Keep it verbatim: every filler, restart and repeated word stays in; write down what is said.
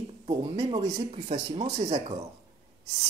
Pour mémoriser plus facilement ces accords.